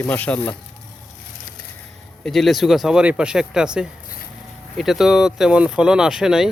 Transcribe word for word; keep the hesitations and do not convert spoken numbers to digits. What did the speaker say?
মাশাআল্লাহ। এই যে লেচু গাছ আবার এই পাশে একটা আছে, এটা তো তেমন ফলন আসে নাই।